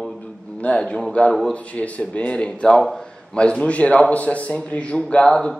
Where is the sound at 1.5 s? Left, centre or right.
Left.